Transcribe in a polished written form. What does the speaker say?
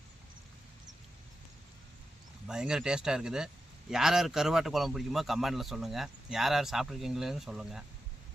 பயங்கர டேஸ்ட்டாக இருக்குது. யார் யார் கருவாட்டு குழம்பு பிடிக்குமோ கமெண்டில் சொல்லுங்கள். யார் யார் சாப்பிட்ருக்கீங்களேன்னு சொல்லுங்கள்.